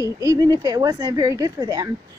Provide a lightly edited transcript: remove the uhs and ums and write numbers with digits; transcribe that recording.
even if it wasn't very good for them.